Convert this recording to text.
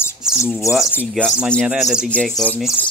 2, 3, manyarnya ada 3 ekor nih.